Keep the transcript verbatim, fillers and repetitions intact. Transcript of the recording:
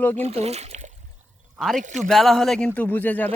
কিন্তু আরেকটু বেলা হলে কিন্তু বুঝে যাবে।